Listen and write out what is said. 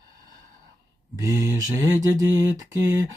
Біжить, дітки,